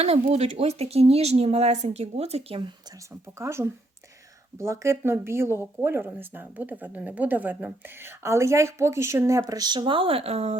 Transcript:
Мене будуть ось такі ніжні малесенькі гудзики. Зараз вам покажу. Блакитно-білого кольору, не знаю, буде видно, не буде видно. Але я їх поки що не пришивала.